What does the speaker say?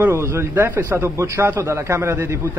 Il DEF è stato bocciato dalla Camera dei Deputati.